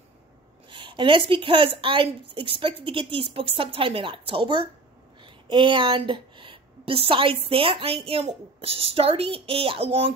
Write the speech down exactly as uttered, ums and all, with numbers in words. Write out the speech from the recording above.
And that's because I'm expected to get these books sometime in October. And besides that, I am starting a long